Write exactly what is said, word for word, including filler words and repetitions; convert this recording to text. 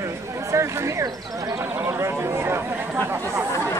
Start from here.